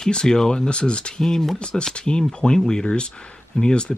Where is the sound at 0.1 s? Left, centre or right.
Centre.